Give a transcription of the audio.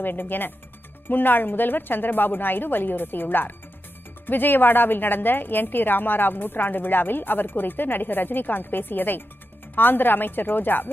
வேண்டும் என முன்னாள் முதல்வர் சந்திரபாபு நாயுடு வலியுறுத்தியுள்ளார். விஜயவாடாவில் நடந்த NT Ramarao நூற்றாண்டு விழாவில் அவர் குறித்து நடிகர் ரஜினிகாந்த் பேசியதை ஆந்திர அமைச்சர் ரோஜா.